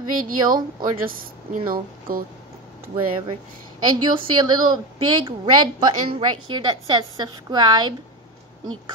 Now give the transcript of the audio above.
Video, or just, you know, go to whatever, and you'll see a little big red button right here that says subscribe, and you